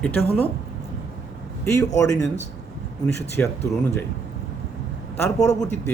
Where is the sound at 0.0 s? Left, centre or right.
Centre.